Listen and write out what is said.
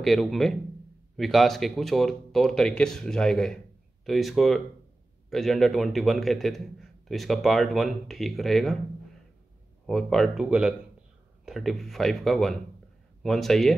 के रूप में विकास के कुछ और तौर तरीके सुझाए गए। तो इसको एजेंडा 21 कहते थे। तो इसका पार्ट 1 ठीक रहेगा और पार्ट 2 गलत। 35 का 1 सही है।